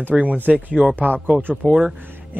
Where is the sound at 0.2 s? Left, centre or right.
Right.